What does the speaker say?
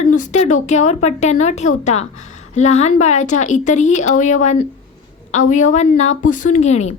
नुसते डोक्यावर पट्ट्या न ठेवता लहान बाळाच्या इतरही अवयवांना पुसून घेणे.